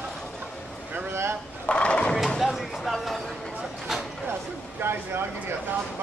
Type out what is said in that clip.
Remember that? Yeah, some guys, I'll give you $1,000.